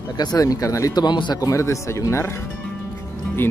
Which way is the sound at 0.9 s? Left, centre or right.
Left.